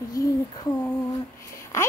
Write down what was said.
Unicorn. I